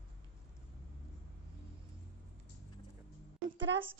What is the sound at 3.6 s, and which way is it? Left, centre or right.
Speech, right.